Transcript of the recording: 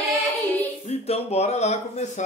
Então bora lá começar.